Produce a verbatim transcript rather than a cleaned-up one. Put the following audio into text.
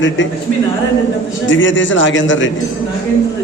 Reddy, Lakshmi Narayana Reddy. Divyateja Nagender Reddy. Nagendra.